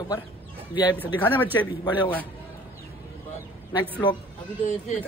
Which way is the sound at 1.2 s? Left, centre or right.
Centre.